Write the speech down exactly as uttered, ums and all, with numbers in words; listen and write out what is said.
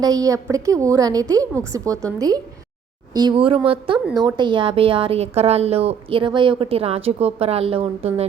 అయ్యేప్పటికి ఊరు అనేది ముగిసిపోతుంది. ఈ ఊరు మొత్తం నూట యాభై ఆరు ఎకరాల్లో ఇరవై ఒకటి రాజగోపురాల్లో ఉంటుందండి.